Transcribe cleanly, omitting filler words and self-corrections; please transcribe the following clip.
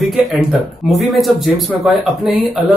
के एंड तक। मूवी में जब जेम्स मैकॉय अपने ही अलग